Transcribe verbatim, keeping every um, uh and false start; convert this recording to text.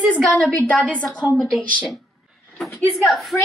This is gonna be Daddy's accommodation. He's got free.